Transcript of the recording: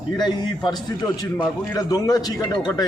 ఈడ ఈ పరిస్థితి వచ్చింది మాకు. ఈడ దొంగ చీకటి ఒకటే.